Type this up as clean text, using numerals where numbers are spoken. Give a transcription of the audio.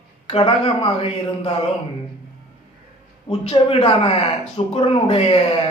கடகமாக இருந்தாலும் உச்ச வீடான சுக்கிரனுடைய